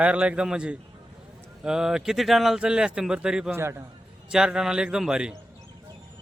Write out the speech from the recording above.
टायरला एकदम म्हणजे किती टनाला चालले असते बरं तरी पण? 4 टन. 4 टनाला एकदम भारी.